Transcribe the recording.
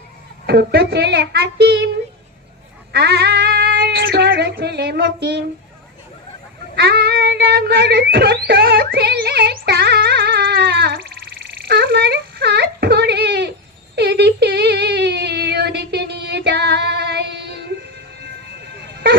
ছোট ছেলে হাকিম আর বড় ছেলে মকিম, আর আমার ছোট ছেলেটা আমার হাত ধরে এদিকে ওদিকে নিয়ে যায়।